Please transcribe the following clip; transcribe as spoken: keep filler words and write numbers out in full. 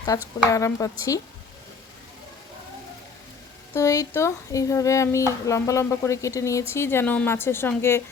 কাজ করে আরাম পাচ্ছি। তো এই তো এইভাবে আমি লম্বা লম্বা করে কেটে নিয়েছি যেন মাছের সঙ্গে।